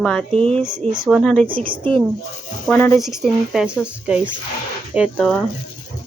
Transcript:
Kamatis is 116. 116 pesos, guys. Ito.